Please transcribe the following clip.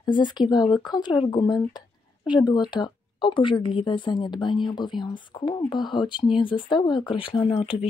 Zyskiwały kontrargument, że było to obrzydliwe zaniedbanie obowiązku, bo choć nie zostały określone oczywiście.